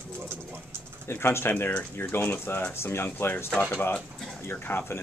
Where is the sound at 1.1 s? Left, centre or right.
Left.